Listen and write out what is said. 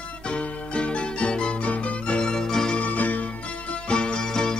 (no speech)